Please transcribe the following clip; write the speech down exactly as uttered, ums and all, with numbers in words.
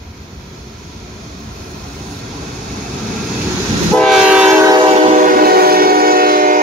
(no speech)